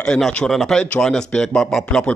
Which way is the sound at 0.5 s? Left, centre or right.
Centre.